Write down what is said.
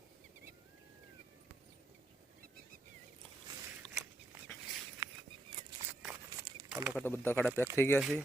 આ વખતે બધા ખાડા પેક થઈ ગયા છે.